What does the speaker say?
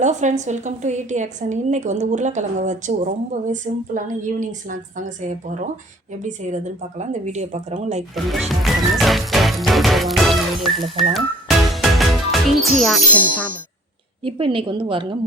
Hello friends, welcome to ET Action. இன்றைக்கி வந்து உருளைக்கிழங்கை வச்சு ரொம்பவே சிம்பிளான ஈவினிங் ஸ்நாக்ஸ் தாங்க செய்ய போகிறோம். எப்படி செய்கிறதுன்னு பார்க்கலாம். இந்த வீடியோ பார்க்குறவங்க லைக் பண்ணுங்கள், ஷேர் பண்ணுங்கள், சப்ஸ்கிரைப் பண்ணுங்கள். இப்போ வாங்க நம்ம வீடியோக்குள்ளே போகலாம். ET Action Family. இப்போ இன்றைக்கி வந்து பாருங்க.